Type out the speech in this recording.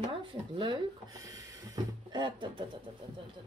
Vind ik leuk.